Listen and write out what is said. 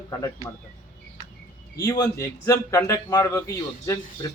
Conduct ಮಾಡ್ತಾರೆ. ಈ ಒಂದು ಎಕ್ಸಾಮ್ ಕಂಡಕ್ಟ್ ಮಾಡಬೇಕು, ಈ ಎಕ್ಸಾಮ್.